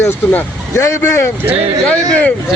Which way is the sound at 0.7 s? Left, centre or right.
Left.